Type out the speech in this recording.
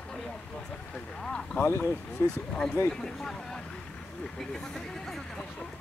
Andrei.